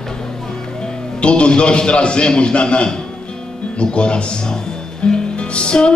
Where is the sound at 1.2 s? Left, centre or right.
Left.